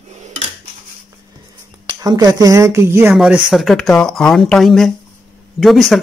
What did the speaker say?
हम कहते हैं कि ये हमारे सर्किट का ऑन टाइम है। जो भी सर्किट।